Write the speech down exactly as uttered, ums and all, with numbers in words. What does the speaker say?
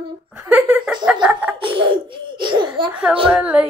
Hala.